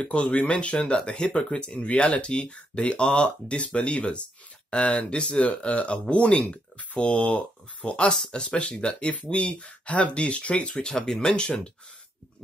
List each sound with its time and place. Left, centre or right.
0.0 s speech: left
5.5 s speech: left
6.4 s speech: left
7.0 s speech: left
9.1 s speech: left
10.7 s speech: left